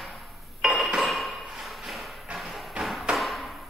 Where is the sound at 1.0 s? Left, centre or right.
Centre.